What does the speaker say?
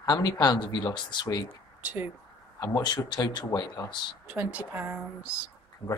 How many pounds have you lost this week? 2. And what's your total weight loss? £20.